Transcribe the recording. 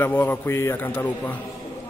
Lavoro qui a Cantalupa?